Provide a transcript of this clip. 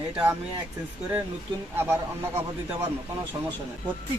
এটা আমি এক্সচেঞ্জ করে নতুন আবার অন্য কাপড় দিতে পারবো, কোনো সমস্যা নেই। প্রত্যেক।